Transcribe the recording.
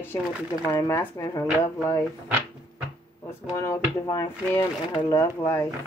With the Divine Masculine in her love life. What's going on with the Divine Femme and her love life?